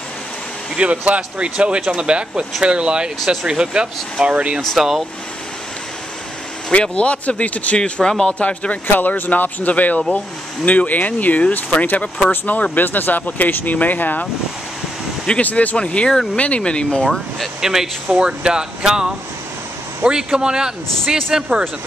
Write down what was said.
You do have a Class 3 tow hitch on the back with trailer light accessory hookups already installed. We have lots of these to choose from, all types of different colors and options available, new and used, for any type of personal or business application you may have. You can see this one here and many, many more at mhford.com, or you can come on out and see us in person.